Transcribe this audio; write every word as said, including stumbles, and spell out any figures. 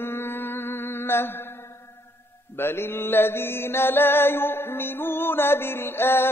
بل الذين لا يؤمنون بالآخرة.